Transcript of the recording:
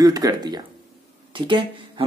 कर दिया, ठीक है।